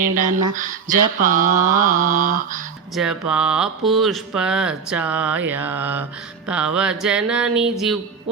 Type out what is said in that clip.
జపా జపా పుష్పఛాయా తవ జనని.